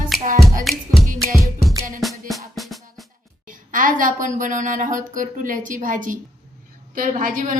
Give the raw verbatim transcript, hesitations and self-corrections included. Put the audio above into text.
नमस्कार, अजित कुकिंग या यूट्यूब चॅनलमध्ये आपले स्वागत आहे. आज आपण बनवणार आहोत करटुल्याची भाजी. तर भाजी बनव.